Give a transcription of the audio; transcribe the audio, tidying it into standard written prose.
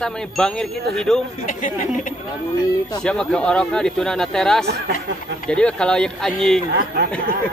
Meni bangir kitu hidung. Siapa ke orokna dituna na teras. Jadi kalau yek anjing.